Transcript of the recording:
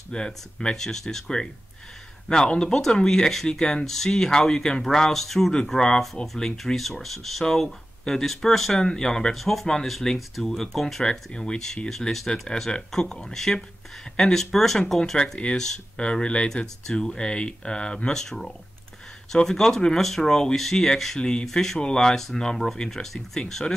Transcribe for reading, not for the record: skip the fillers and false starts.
That matches this query. Now on the bottom we actually can see how you can browse through the graph of linked resources. So this person, Jan Lambertus Hofman, is linked to a contract in which he is listed as a cook on a ship. And this person contract is related to a muster roll. So if we go to the muster roll, we see actually visualized a number of interesting things. So